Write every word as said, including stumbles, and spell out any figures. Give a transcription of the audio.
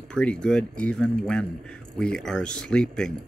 Pretty good even when we are sleeping.